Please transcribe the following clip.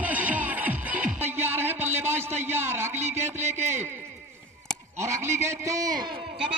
तैयार है बल्लेबाज, तैयार अगली गेंद लेके और अगली गेंद को।